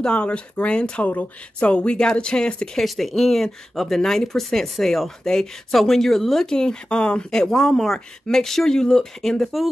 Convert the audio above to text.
Grand total. So we got a chance to catch the end of the 90% sale. So when you're looking at Walmart, make sure you look in the food.